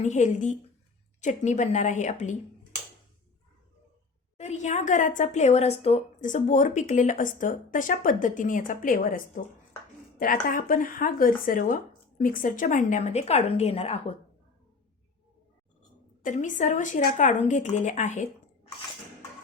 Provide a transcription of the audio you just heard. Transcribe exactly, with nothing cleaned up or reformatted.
आणि हेल्दी चटणी बनणार आहे आपली. तर ह्या गराचा फ्लेवर असतो, जसं बोर पिकलेलं असतं तशा पद्धतीने याचा फ्लेवर असतो. तर आता आपण हा गर सर्व मिक्सरच्या भांड्यामध्ये काढून घेणार आहोत. तर मी सर्व शिरा काढून घेतलेल्या आहेत.